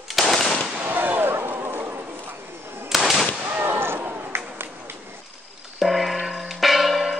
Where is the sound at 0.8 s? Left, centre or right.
Right.